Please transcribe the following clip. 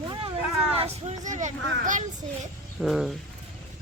সূর্যটা ডুবানছে। হুম।